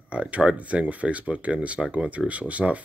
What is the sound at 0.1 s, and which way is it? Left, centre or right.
Speech, right.